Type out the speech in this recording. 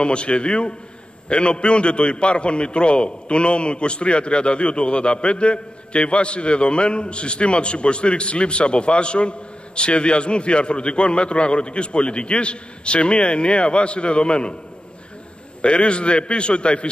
Νομοσχεδίου ενοποιούνται το υπάρχον μητρώο του νόμου 2332 του 85 και η βάση δεδομένου συστήματος υποστήριξης λήψης αποφάσεων σχεδιασμού διαρθρωτικών μέτρων αγροτικής πολιτικής σε μία ενιαία βάση δεδομένων. Ορίζεται επίσης ότι τα